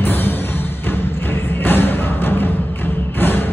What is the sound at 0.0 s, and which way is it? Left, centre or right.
Music, left.